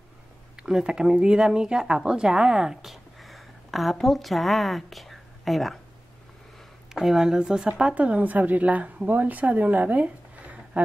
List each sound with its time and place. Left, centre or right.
0.6 s speech: centre
6.9 s a woman's voice: centre; by 10.8 s right